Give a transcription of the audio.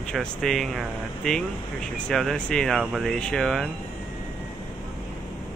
Interesting thing which you seldom see in our Malaysia one.